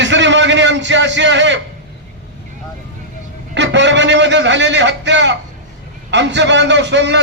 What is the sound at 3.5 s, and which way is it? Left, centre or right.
A man's voice, right.